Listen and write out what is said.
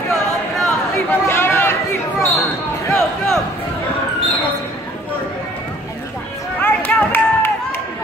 Go, open up, leap, go, go. All right, Calvin!